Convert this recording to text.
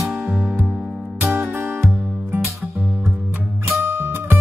(no speech)